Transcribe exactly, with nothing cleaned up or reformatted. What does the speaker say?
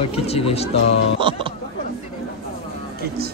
吉でした。吉。